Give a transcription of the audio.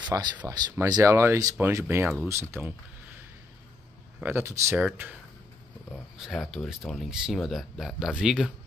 Fácil, fácil. Mas ela expande bem a luz, então vai dar tudo certo. Ó, os reatores estão ali em cima da viga.